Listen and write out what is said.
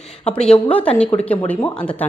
அப்படி எவ்வளோ தண்ணி குடிக்க முடியுமோ அந்த தண்ணி.